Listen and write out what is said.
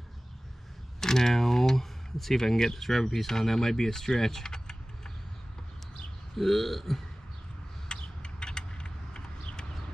Now, let's see if I can get this rubber piece on. That might be a stretch. Ugh.